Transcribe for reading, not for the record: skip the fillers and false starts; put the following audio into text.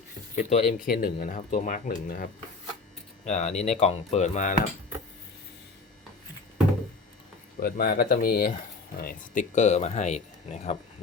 เป็นตัว MK1 นะครับ ตัว Mark 1นะครับ นี่ในกล่องเปิดมานะครับ เปิดมาก็จะมี สติกเกอร์มาให้นะครับ